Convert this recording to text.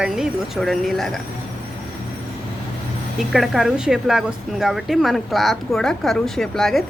అండి. ఇదిగో చూడండి, ఇలాగా ఇక్కడ కరువు షేప్ లాగా వస్తుంది కాబట్టి మనం క్లాత్ కూడా కరువు షేప్ లాగే.